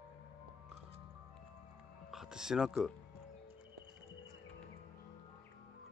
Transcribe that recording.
果てしなく。